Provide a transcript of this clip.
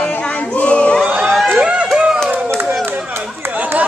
Angie. Talagang maswerte ang Angie, ah.